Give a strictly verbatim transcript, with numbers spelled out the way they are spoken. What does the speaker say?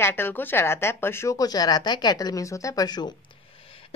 Cattle को चराता है, पशुओं को चराता है। कैटल मीन्स होता है पशु।